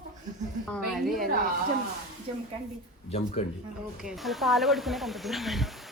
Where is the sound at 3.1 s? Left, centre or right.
Centre.